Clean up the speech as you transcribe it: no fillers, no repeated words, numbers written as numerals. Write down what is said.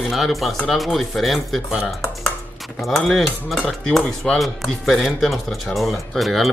Para hacer algo diferente, para darle un atractivo visual diferente a nuestra charola. Agregarle